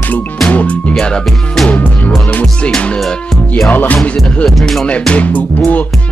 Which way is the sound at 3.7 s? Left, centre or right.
Left.